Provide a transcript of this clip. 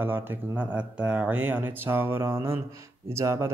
Əl artiklindən ət-də'i, yəni çağıranın icabət.